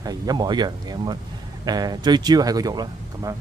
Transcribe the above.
係一模一樣嘅咁樣。最主要係個肉啦，咁樣。